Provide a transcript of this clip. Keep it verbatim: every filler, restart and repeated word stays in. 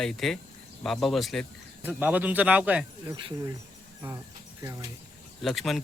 इथे बाबा बसलेत. बाबा, तुमचं नाव काय? लक्ष्मण हा केवाळे. लक्ष्मण.